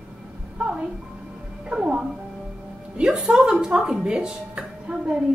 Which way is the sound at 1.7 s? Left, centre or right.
Centre.